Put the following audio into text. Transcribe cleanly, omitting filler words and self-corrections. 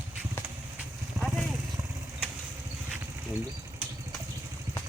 Asa ni? Hindi.